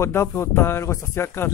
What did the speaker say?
Κοντά από τα εργοστασιακά.